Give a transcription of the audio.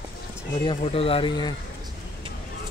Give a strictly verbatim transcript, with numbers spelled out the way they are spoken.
बढ़िया फ़ोटोज़ आ रही हैं।